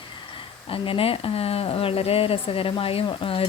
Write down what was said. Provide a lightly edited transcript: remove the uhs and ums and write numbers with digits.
അങ്ങനെ വളരെ രസകരമായും.